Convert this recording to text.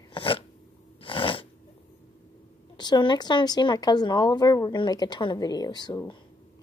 So next time I see my cousin Oliver, we're going to make a ton of videos, so.